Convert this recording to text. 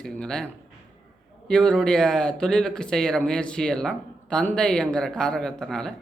வச்சுக்கோங்களேன். இவருடைய தொழிலுக்கு செய்கிற முயற்சியெல்லாம் தந்தை என்கிற காரகத்தினால.